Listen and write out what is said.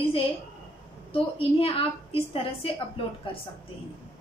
है, तो इन्हें आप इस तरह से अपलोड कर सकते हैं।